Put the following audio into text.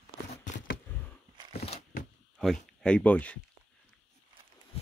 Hi, hey boys.